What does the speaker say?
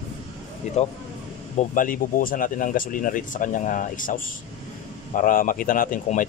Dito, bali bubuhusan natin ng gasolina rito sa kanyang exhaust para makita natin kung may